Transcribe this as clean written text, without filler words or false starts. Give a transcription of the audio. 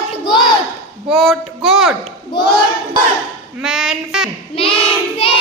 Goat. Boat, goat. Boat, goat. Man, fan. Man.